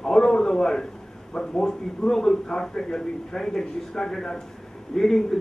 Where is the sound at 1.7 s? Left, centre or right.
Centre.